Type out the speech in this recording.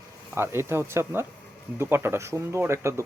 আর এটা হচ্ছে আপনার দুপাট্টাটা, সুন্দর একটা।